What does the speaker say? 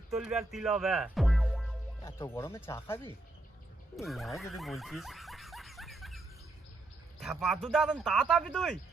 তুলবি আর তিল হবে। এত গরমে চা খাবি? নিয়ে আয় যদি বলছিস। ধ্যাপা তুই দাদা তা তাবি তুই।